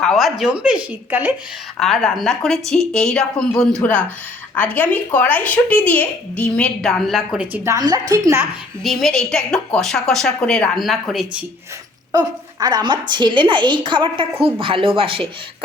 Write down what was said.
খাওয়া জমবে শীতকালে। আর রান্না করেছি এই রকম বন্ধুরা, আজকে আমি কড়াইশুঁটি দিয়ে ডিমের ডালনা করেছি। ডালনা ঠিক না, ডিমের এটা একদম কষা কষা করে রান্না করেছি। ও আর আমার ছেলে না এই খাবারটা খুব ভালোবাসে।